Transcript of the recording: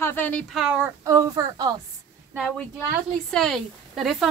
Have any power over us. Now, we gladly say that if